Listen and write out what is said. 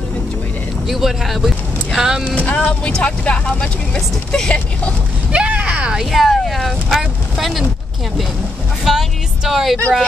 Would have enjoyed it. You would have. We talked about how much we missed Nathaniel. Yeah. Our friend in boot camping. Funny story, bro.